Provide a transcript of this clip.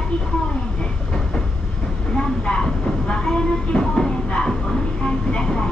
公園です。難波、和歌山市方面はお乗り換えください。